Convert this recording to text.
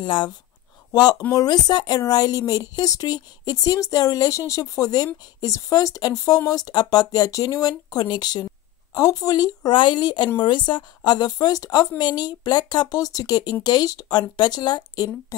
Love. While Maurissa and Riley made history, it seems their relationship for them is first and foremost about their genuine connection. Hopefully, Riley and Maurissa are the first of many black couples to get engaged on Bachelor in Paradise.